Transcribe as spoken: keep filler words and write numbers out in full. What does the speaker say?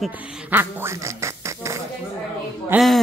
Ah.